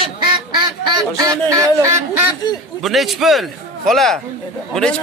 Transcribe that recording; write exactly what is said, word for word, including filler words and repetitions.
Bu nechi pul? Xola, bu nechi?